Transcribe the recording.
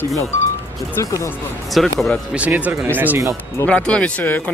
Signal. Je crko da Crko, brate. Mislim, nije crko, nego ne signal. Vratila mi se.